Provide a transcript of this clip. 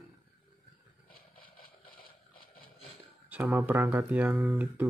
Sama perangkat yang itu.